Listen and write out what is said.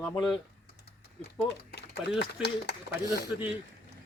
നമ്മൾ ഇപ്പോൾ പരിസ്ഥിതി.